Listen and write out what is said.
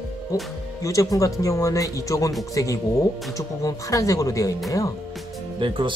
이 제품 같은 경우는 이쪽은 녹색이고 이쪽 부분은 파란색으로 되어 있네요. 네, 그렇습니다.